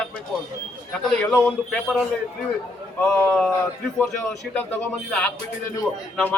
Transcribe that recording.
ಹಾಕಬೇಕು ಅಂತ. ಯಾಕಂದ್ರೆ ಎಲ್ಲೋ ಒಂದು ಪೇಪರಲ್ಲಿ 3-4 ಶೀಟಲ್ಲಿ ತಗೊಂಬಂದಿದೆ, ಹಾಕ್ಬಿಟ್ಟಿದೆ ನೀವು ನಾವು.